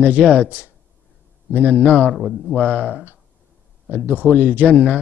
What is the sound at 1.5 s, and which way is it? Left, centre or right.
Speech, left.